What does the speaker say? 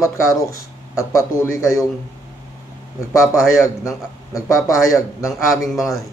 Karox, at patuloy kayong nagpapahayag ng aming mga